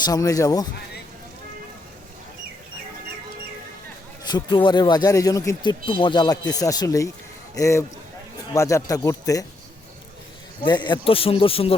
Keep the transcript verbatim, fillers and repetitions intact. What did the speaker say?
সামনে যাব। শুক্রবারের বাজার, এই জন্য কিন্তু একটু মজা লাগতেছে আসলেই এ বাজারটা ঘুরতে। এত সুন্দর সুন্দর।